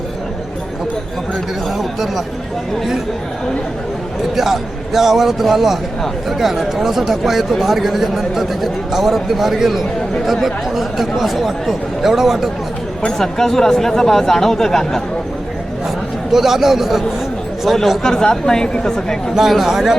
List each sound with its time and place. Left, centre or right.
1.8 s speech: centre
4.4 s speech: centre
13.1 s speech: centre
16.3 s speech: centre
17.7 s speech: centre
18.0 s speech: centre
19.4 s speech: centre